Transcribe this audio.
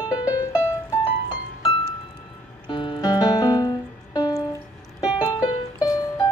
(no speech)